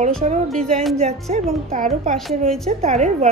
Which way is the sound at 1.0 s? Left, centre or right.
Right.